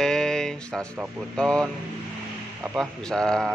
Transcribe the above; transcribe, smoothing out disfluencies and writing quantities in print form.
Start stop button, apa bisa.